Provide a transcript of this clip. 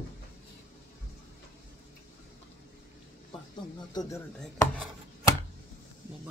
Patong na to dire.